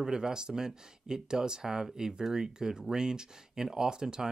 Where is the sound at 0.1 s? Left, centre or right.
Right.